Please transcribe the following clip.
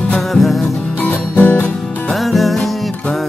Па-дай, па-дай.